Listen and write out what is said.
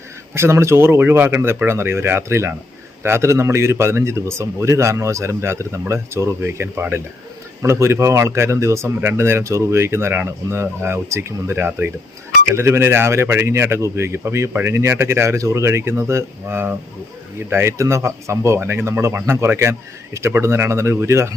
പക്ഷേ നമ്മൾ ചോറ് ഒഴിവാക്കേണ്ടത് എപ്പോഴാണെന്നറിയോ? രാത്രിയിലാണ്. രാത്രി നമ്മൾ ഈ ഒരു 15 ദിവസം ഒരു കാരണവശാലും രാത്രി നമ്മൾ ചോറ് ഉപയോഗിക്കാൻ പാടില്ല. നമ്മൾ ഭൂരിഭാഗം ആൾക്കാരും ദിവസം 2 നേരം ചോറ് ഉപയോഗിക്കുന്നവരാണ്. ഒന്ന് ഉച്ചയ്ക്കും ഒന്ന് രാത്രിയിലും. ചിലർ പിന്നെ രാവിലെ പഴങ്കഞ്ഞിയാട്ടൊക്കെ ഉപയോഗിക്കും. അപ്പം ഈ പഴങ്കഞ്ഞിയാട്ടൊക്കെ രാവിലെ ചോറ് കഴിക്കുന്നത് ഈ ഡയറ്റ് എന്ന സംഭവം അല്ലെങ്കിൽ നമ്മൾ വണ്ണം കുറയ്ക്കാൻ ഇഷ്ടപ്പെടുന്നവരാണെന്നുണ്ടെങ്കിൽ ഒരു